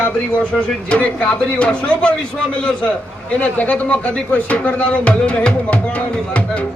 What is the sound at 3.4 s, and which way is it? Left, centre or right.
Speech, left.